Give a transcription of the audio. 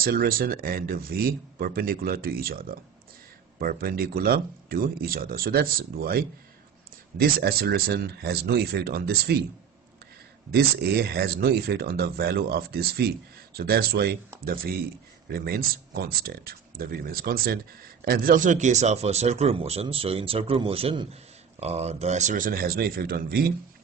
Acceleration and V perpendicular to each other. Perpendicular to each other. So that's why this acceleration has no effect on this V. This A has no effect on the value of this V. So that's why the V remains constant. The V remains constant. And this is also a case of a circular motion. So in circular motion, the acceleration has no effect on V.